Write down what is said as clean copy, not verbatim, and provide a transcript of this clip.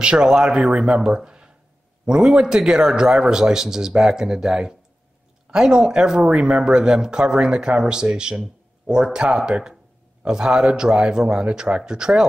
Sure a lot of you remember when we went to get our driver's licenses back in the day, I don't ever remember them covering the conversation or topic of how to drive around a tractor trailer.